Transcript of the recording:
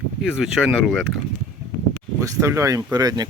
І звичайна рулетка. Виставляємо переднє.